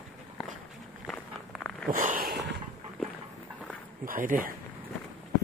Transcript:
ভাই রে।